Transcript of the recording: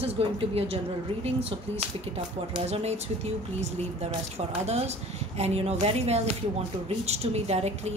This is going to be a general reading, so please pick it up what resonates with you. Please leave the rest for others. And you know very well, if you want to reach to me directly,